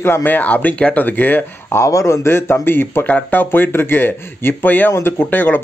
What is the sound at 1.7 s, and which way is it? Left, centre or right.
A man's voice, left.